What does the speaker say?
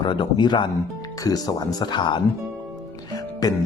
รดกนิรันดร์คือสวรรคสถาน เป็น